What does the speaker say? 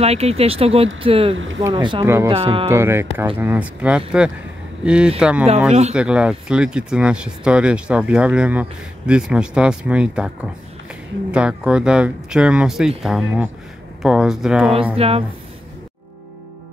Lajkajte što god, ono, samo da... Upravo sam to rekao, da nas prate. I tamo možete gledati slikice, naše storije, šta objavljujemo, di smo, šta smo i tako. Tako da čujemo se i tamo. Pozdrav! Pozdrav!